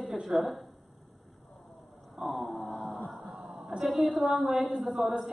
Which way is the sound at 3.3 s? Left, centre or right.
Centre.